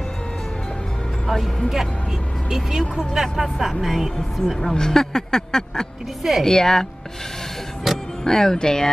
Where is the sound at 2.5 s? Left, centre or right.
Centre.